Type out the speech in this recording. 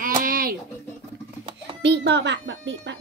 Beep bop bop bop beep bop.